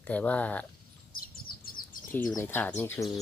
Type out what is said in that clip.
แต่ว่าที่อยู่ในถาดนี่คือ